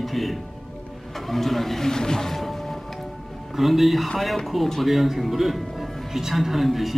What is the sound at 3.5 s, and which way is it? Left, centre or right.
Speech, centre.